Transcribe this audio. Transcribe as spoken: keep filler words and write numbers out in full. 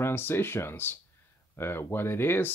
Transitions. Uh, what it is.